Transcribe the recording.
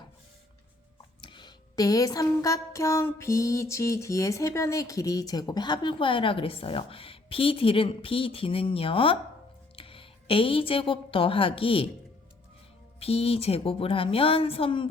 네, 삼각형 BGD의 세 변의 길이 제곱의 합을 구하라 그랬어요. BD는요, A제곱 더하기 B제곱을 하면